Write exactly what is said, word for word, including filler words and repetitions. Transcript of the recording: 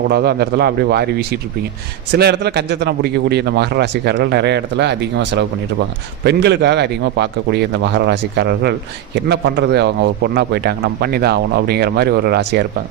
கூடாதோ அந்த இடத்துல அப்படியே வாரி வீசிட்டு இருப்பீங்க. சில இடத்துல கஞ்சத்தனம் பிடிக்கக்கூடிய இந்த மகர ராசிக்காரர்கள் நிறைய இடத்துல அதிகமாக செலவு பண்ணிட்டு இருப்பாங்க. பெண்களுக்காக அதிகமாக பார்க்கக்கூடிய இந்த மகர ராசிக்காரர்கள் என்ன பண்ணுறது, அவங்க ஒரு பொண்ணாக போயிட்டாங்க, நம்ம பண்ணி தான் ஆகணும் அப்படிங்கிற மாதிரி ஒரு ராசியாக இருப்பாங்க.